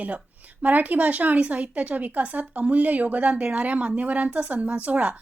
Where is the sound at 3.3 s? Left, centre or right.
Right.